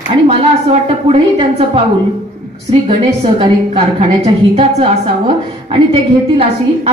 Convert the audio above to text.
आणि मला असं वाटतं पुढेही त्यांचं पाऊल श्री गणेश सहकारी कारखान्याच्या हिताचं असावं आणि ते घेतील अशी.